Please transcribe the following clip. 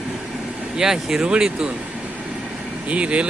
या हिरवळीतून ही रेल.